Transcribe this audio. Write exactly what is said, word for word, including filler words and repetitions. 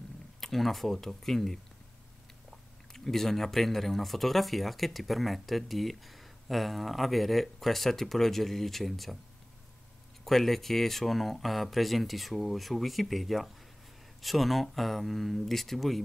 una foto, quindi bisogna prendere una fotografia che ti permette di eh, avere questa tipologia di licenza. Quelle che sono eh, presenti su, su Wikipedia sono ehm, distribuibili.